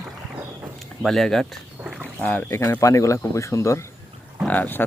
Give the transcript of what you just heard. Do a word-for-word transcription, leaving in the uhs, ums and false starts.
বালিয়াঘাট। আর এখানে পানিগুলা খুবই সুন্দর। আর সাথে।